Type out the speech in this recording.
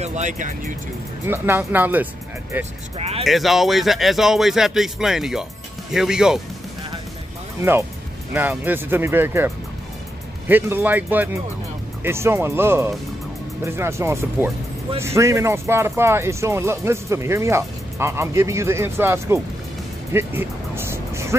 A like on YouTube. Now listen. Subscribe. As always, have to explain to y'all. Here we go. No. Now listen to me very carefully. Hitting the like button is showing love, but it's not showing support. Streaming on Spotify is showing love. Listen to me. Hear me out. I'm giving you the inside scoop.